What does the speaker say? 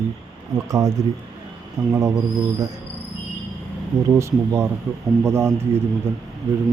അൽ ഖാദിരി തങ്ങളവറുകളുടെ ഉറൂസ് മുബാറക്ക് 9-ാം തീയതി മുതൽ വരുന്ന.